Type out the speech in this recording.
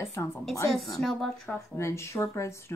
That sounds amazing. It's a snowball truffle. And then shortbread snow.